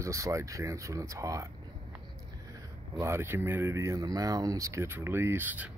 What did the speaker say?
A slight chance when it's hot. A lot of humidity in the mountains gets released.